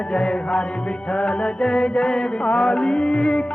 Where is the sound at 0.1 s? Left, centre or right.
Left.